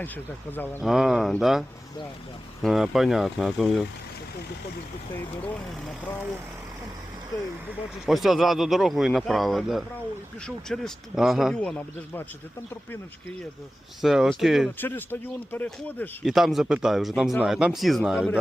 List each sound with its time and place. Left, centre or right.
0.5 s speech: centre
8.0 s speech: centre
14.0 s speech: centre